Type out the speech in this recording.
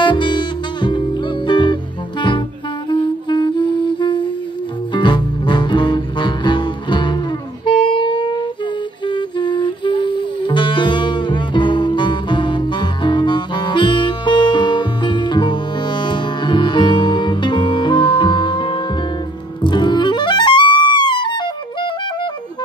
(no speech)